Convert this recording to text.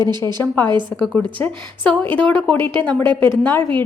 അതിനുശേഷം പായസമൊക്കെ കുടിച്ച്. സോ ഇതോട് കൂടിയിട്ട് നമ്മുടെ പെരുന്നാൾ.